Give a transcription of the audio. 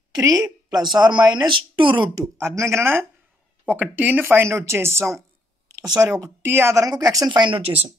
3 plus or minus 2 root 2. అర్థమైందా? ఒక టీని ఫైండ్ అవుట్ చేసాం, సారీ ఒక టీ ఆధారంగా ఒక ఎక్స్ని ఫైండ్ అవుట్ చేసాం.